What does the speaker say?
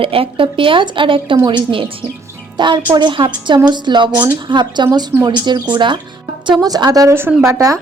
একটা পেঁয়াজ আর একটা মরিচ নিয়েছি। তারপরে হাফ চামচ লবণ, হাফ চামচ মরিচের গুঁড়া, হাফ চামচ আদা রসুন বাটা।